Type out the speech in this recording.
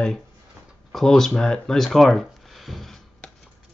Close, Matt. Nice card.